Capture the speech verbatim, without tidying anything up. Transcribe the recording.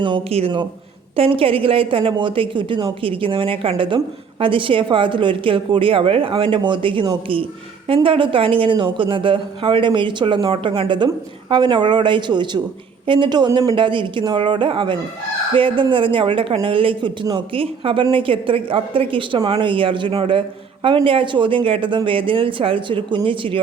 നോക്കിയിരുന്നു. തനിക്കരികിലായി തന്റെ മുഖത്തേക്ക് ഉറ്റുനോക്കിയിരിക്കുന്നവനെ കണ്ടതും അതിശയഭാവത്തിൽ ഒരിക്കൽ കൂടി അവൾ അവന്റെ മുഖത്തേക്ക് നോക്കി. എന്താണോ താനിങ്ങനെ നോക്കുന്നത്? അവളുടെ മിഴിച്ചുള്ള നോട്ടം കണ്ടതും അവൻ അവളോടായി ചോദിച്ചു. എന്നിട്ട് ഒന്നും മിണ്ടാതെ ഇരിക്കുന്നവളോട് അവൻ വേദന നിറഞ്ഞ അവളുടെ കണ്ണുകളിലേക്ക് ഉറ്റുനോക്കി. അപർണയ്ക്ക് എത്ര അത്രയ്ക്ക് ഇഷ്ടമാണോ ഈ അർജുനോട്? അവന്റെ ആ ചോദ്യം കേട്ടതും വേദനയിൽ ചാലിച്ചൊരു കുഞ്ഞു ചിരിയോടെ.